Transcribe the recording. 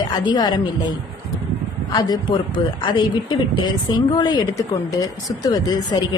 அதிகாரம் இல்லை. அது பொறுப்பு. அதை விட்டுவிட்டு செங்கோலை எடுத்துக்கொண்டு சுத்துவது சரி.